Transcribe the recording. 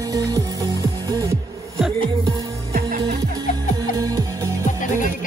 Iba talaga.